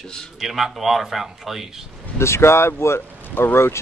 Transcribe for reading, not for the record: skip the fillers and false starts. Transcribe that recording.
Get them out the water fountain, please. Describe what a roach